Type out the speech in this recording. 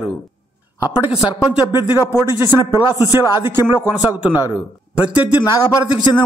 అప్పటికి సర్పంచ్ అభ్యర్థిగా పోటీ చేసిన పిల్లా సుశీల ఆధిక్యంలో కొనసాగుతున్నారు. ప్రత్యర్థి నాగభారతికి చెందిన